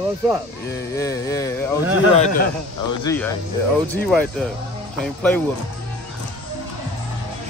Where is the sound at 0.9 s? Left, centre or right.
Centre.